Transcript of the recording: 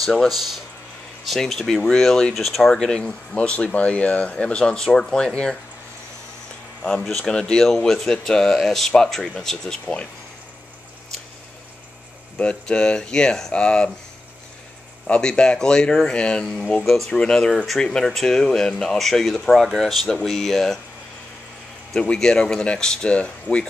Psyllus seems to be really just targeting mostly my Amazon sword plant here. I'm just going to deal with it as spot treatments at this point. But yeah, I'll be back later and we'll go through another treatment or two, and I'll show you the progress that we get over the next week.